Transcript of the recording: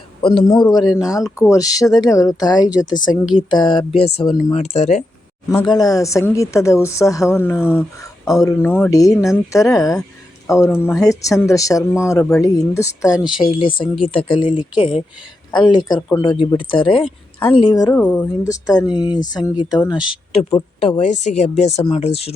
ಒಂದು 3.5-4 ವರ್ಷದಲ್ಲಿ ಅವರು ತಾಯಿ ಜೊತೆ ಸಂಗೀತ ಅಭ್ಯಾಸವನ್ನು ಮಾಡ್ತಾರೆ. ಮಗಳ ಸಂಗೀತದ ಉತ್ಸಾಹವನ್ನು ಅವರು ನೋಡಿ ನಂತರ ಅವರು ಮಹೇಶ್ ಚಂದ್ರ ಶರ್ಮಾ ಅವರ ಬಳಿ ಹಿಂದೂಸ್ತಾನಿ ಶೈಲಿಯ ಸಂಗೀತ ಕಲೀಲಿಕ್ಕೆ ಅಲ್ಲಿ ಕರ್ಕೊಂಡೋಗಿ ಬಿಡ್ತಾರೆ. ಅಲ್ಲಿ ಇವರು ಹಿಂದೂಸ್ತಾನಿ ಸಂಗೀತವನ್ನು ಅಷ್ಟು ಪುಟ್ಟ ವಯಸ್ಸಿಗೆ ಅಭ್ಯಾಸ ಮಾಡಲು ಶುರು.